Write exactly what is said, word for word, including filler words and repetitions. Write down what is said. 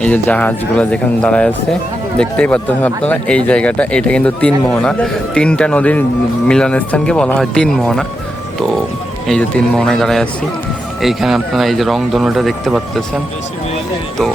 এই যে জাহাজগুলো যেখানে দাঁড়ায় আছে দেখতেই পাচ্ছেন আপনারা এই জায়গাটা, এটা কিন্তু তিন মোহনা, তিনটা নদীর মিলন স্থানকে বলা হয় তিন মোহনা। তো এই যে তিন মোহনায় দাঁড়ায় আছি, এইখানে আপনারা এই যে রংধনুটা দেখতে পাচ্তেছেন। তো।